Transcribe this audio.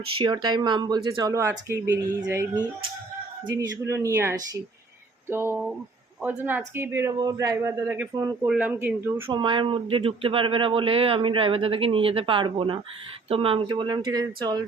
Sure. তাই মাম বলছে চলো আজকেই বেরিয়ে যাই, নিয়ে জিনিসগুলো নিয়ে আসি। তো ওই জন্য আজকেই বেরোবো। ড্রাইভার দাদাকে ফোন করলাম, কিন্তু সময়ের মধ্যে ঢুকতে পারবে না বলে আমি ড্রাইভার দাদাকে নিয়ে যেতে পারবো না। তো মামকে বললাম ঠিক আছে চল।